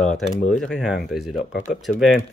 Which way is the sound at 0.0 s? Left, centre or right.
Centre.